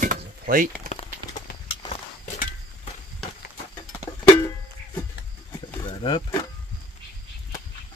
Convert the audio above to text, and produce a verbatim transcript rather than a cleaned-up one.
There's a plate. Cover that up.